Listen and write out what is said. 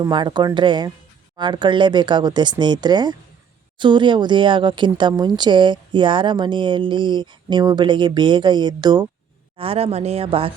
ಮಾಡ್ಕೊಳ್ಳೇಬೇಕಾಗುತ್ತೆ ಸ್ನೇಹಿತರೆ. ಸೂರ್ಯ ಉದಯ ಆಗೋಕ್ಕಿಂತ ಮುಂಚೆ ಯಾರ ಮನೆಯಲ್ಲಿ ನೀವು ಬೆಳಗ್ಗೆ ಬೇಗ ಎದ್ದು ಯಾರ ಮನೆಯ ಬಾಗಿಲು.